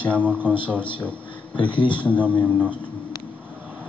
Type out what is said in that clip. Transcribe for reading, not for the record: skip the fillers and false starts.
Consortio, per Christum Dominum nostrum.